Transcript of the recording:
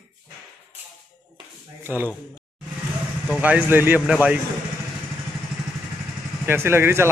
चलो तो गाइस ले ली हमने बाइक, कैसी लग रही चला।